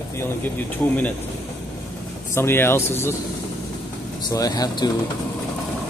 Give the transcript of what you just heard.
We only give you 2 minutes. Somebody else is, so I have to.